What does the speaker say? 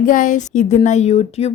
Guys, ఇది నా YouTube.